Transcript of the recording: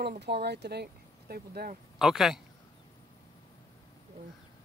On the far right that ain't stapled down. Okay.